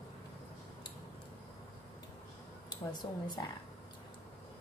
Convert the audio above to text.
Và sung với sả.